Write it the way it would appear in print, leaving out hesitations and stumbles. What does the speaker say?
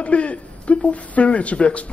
People feel it should be exposed.